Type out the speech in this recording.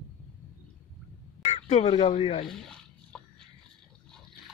तो फिर काम नहीं आ जाए।